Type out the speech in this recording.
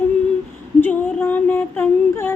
ஜோரான தங்க.